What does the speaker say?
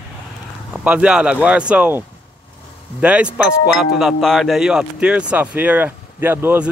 Rapaziada, agora são 10 para as 4 da tarde aí, ó, terça-feira, dia 12.